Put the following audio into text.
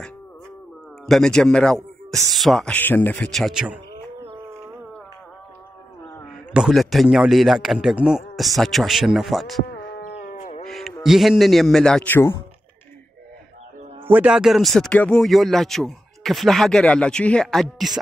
በመጀመሪያው እሷ አሸነፈቻቸው። በሁለተኛው ሌላ ቀን ደግሞ እሳቸው አሸነፏት። ይህንን የምላችሁ ወደ አገርም ስትገቡ ይወላችሁ ክፍለ ሀገር ያላችሁ ይሄ አዲስ።